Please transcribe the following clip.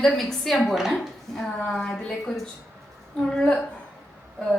ഇത് മിക്സ് ചെയ്യാൻ പോവാണ്. ഇതിലേക്കൊരു നുള്ള്.